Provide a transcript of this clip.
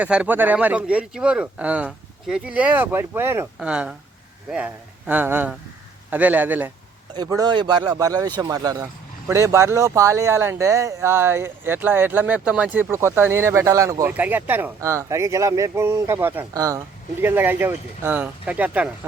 సరిపోతారే మరి? 9 ఏళ్ళు ఇచ్చేవారు. చేతి లేవా, పడిపోయాను. అదేలే అదేలే. ఇప్పుడు ఈ బర్ల విషయం మాట్లాడదాం. ఇప్పుడు ఈ బర్రెలు పాలు ఇయ్యాలంటే ఎట్లా మేపితే మంచిది? ఇప్పుడు కొత్త నేనే పెట్టాలనుకో. కడిగేస్తాను. కడిగి ఇలా మేపుకుంటా పోతాను. ఇంటికి వెళ్ళాక అయితే వచ్చి కట్టేస్తాను.